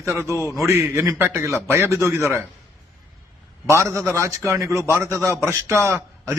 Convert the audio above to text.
ತರದ್ದು ನೋಡಿ ಏನ್ ಇಂಪ್ಯಾಕ್ಟ್ ಆಗಿಲ್ಲ, ಭಯ ಬಿದ್ದೋಗಿದ್ದಾರೆ ಭಾರತದ ರಾಜಕಾರಣಿಗಳು, ಭಾರತದ ಭ್ರಷ್ಟ.